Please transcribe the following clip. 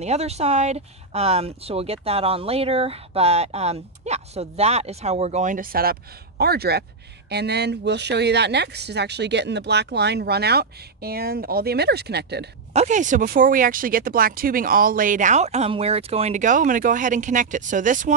The other side, so we'll get that on later, but yeah, so that is how we're going to set up our drip. And then we'll show you that next, is actually getting the black line run out and all the emitters connected. Okay, so before we actually get the black tubing all laid out where it's going to go, I'm going to go ahead and connect it. So this one